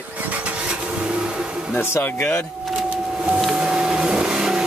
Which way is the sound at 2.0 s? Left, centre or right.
Left.